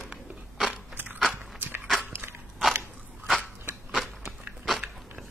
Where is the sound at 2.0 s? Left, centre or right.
Right.